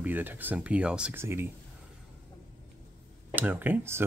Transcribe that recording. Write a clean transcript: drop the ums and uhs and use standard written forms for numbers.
Be the Tecsun PL-680. Okay, so